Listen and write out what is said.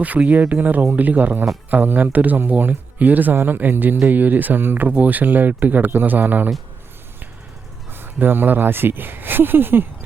Free ആയിട്ട് ഇങ്ങനെ റൗണ്ടിൽ കറങ്ങണം, അങ്ങനത്തെ ഒരു സംഭവമാണ്. ഈ ഒരു സാധനം എൻജിന്റെ ഈ ഒരു സെൻട്രൽ പൊസിഷനിലായിട്ട് കിടക്കുന്ന സാധനമാണ്. ഇത് നമ്മളെ റാശി.